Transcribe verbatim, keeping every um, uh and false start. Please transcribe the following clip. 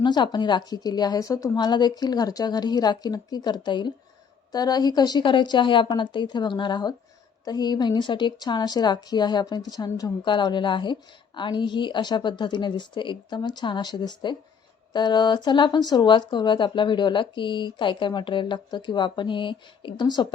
आपण ही राखी केली आहे. सो तुम्हाला देखील घरच्या घरी ही राखी नक्की करता येईल. तर ही कशी करायची आहे आपण आता इथे बघणार आहोत. तर ही बहिणीसाठी एक छान अशी राखी आहे. आपण इथे छान झुमका लावलेला आहे आणि ही अशा पद्धतीने दिसते, एकदमच छान अशी दिसते. तर चला आपण सुरुवात करूयात आपल्या व्हिडिओला की काय काय मटेरियल लागतं किंवा आपण हे एकदम सोप्या.